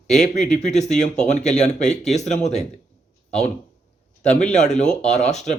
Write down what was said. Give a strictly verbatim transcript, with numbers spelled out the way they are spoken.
A P deputy C M Pawan కళ్యాణ్పై case నమోదైంది. అవును, తమిళనాడులో ఆ రాష్ట్ర.